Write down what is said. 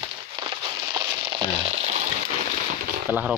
Nah, setelah.